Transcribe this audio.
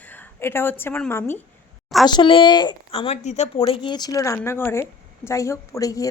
এটা হচ্ছে আমার মামি। আসলে আমার দিদা পড়ে গিয়েছিল রান্নাঘরে, যাই হোক পড়ে গিয়ে।